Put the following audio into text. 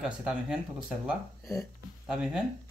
Você tá me vendo pelo celular? É. Tá me vendo?